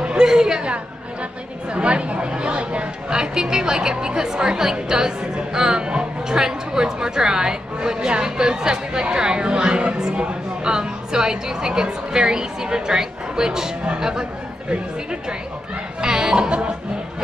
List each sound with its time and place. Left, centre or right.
0.0 s a woman's voice: right
1.7 s speech: right
3.2 s a woman's voice: centre